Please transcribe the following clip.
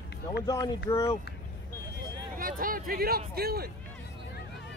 No one's on you, Drew. You got time. Take it up, Skilling.